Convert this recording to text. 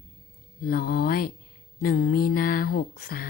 100 1 มีนา 63